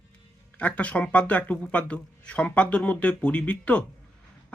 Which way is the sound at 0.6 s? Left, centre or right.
Centre.